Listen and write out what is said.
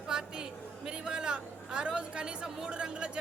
Party మీరు ఇవాళ ఆ రోజు కనీసం 3 రంగుల.